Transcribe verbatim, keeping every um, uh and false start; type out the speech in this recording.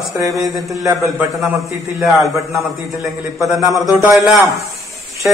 Subscribe ചെയ്തിട്ടില്ല, bell button അമർത്തിയിട്ടില്ല, ആൾ button അമർത്തിയിട്ടില്ലെങ്കിൽ ഇപ്പൊ തന്നെ അമർത്തൂട്ടോ എല്ലാം.